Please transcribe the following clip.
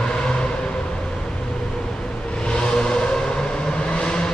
(no speech)